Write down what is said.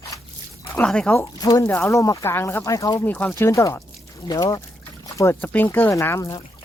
ราดให้เขาฟื้นเดี๋ยวเอาร่มมากางนะครับ ให้เขามีความชื้นตลอด เดี๋ยว เปิดสปริงเกอร์น้ำนะครับ